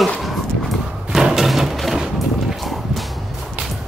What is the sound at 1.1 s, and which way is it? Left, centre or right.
Thump, centre.